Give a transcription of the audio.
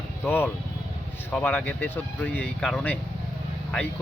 দল সবার আগে দেশদ্রোহী এই কারণে।